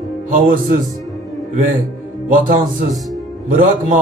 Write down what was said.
Havasız ve vatansız bırakma.